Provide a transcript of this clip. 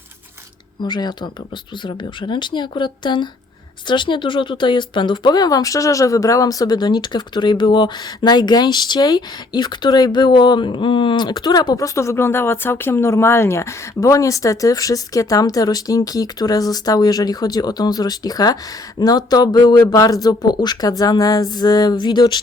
Może ja to po prostu zrobię już ręcznie akurat ten. Strasznie dużo tutaj jest pędów. Powiem Wam szczerze, że wybrałam sobie doniczkę, w której było najgęściej i w której było, która po prostu wyglądała całkiem normalnie, bo niestety wszystkie tamte roślinki, które zostały, jeżeli chodzi o tą zroślichę, no to były bardzo pouszkadzane z widocznymi